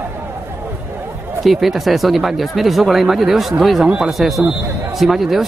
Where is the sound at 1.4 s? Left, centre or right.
Centre.